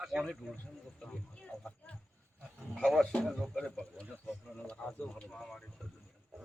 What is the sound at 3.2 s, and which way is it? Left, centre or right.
Speech, centre.